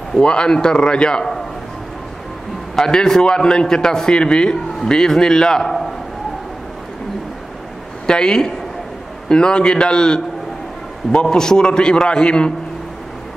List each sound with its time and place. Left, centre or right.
0.1 s a man's voice: centre
2.7 s a man's voice: centre
8.1 s a man's voice: centre